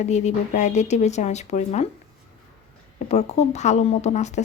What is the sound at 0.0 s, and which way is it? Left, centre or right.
Speech, left.